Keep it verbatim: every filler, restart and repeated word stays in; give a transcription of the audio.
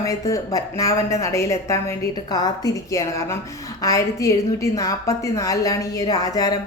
സമയത്ത് പത്മനാഭന്റെ നടയിലെത്താൻ വേണ്ടിയിട്ട് കാത്തിരിക്കുകയാണ്. കാരണം ആയിരത്തി എഴുന്നൂറ്റി നാൽപ്പത്തി നാലിലാണ് ഈ ഒരു ആചാരം.